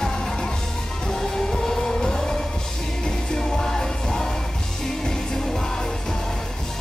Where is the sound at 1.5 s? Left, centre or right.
Centre.